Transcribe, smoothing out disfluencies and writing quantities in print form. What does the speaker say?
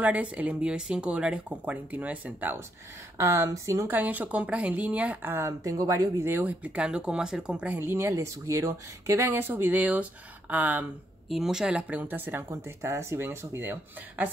El envío es $5.49. Si nunca han hecho compras en línea, tengo varios videos explicando cómo hacer compras en línea. Les sugiero que vean esos videos y muchas de las preguntas serán contestadas si ven esos videos.